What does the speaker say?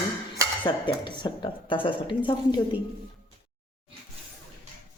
7 ते 8 तासासाठी झाकून ठेवते.